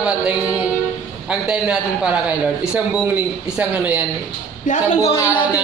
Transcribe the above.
Dapat ang time natin para kay Lord, isang ano yan, isang buong Lahat ng gawain araw. Natin.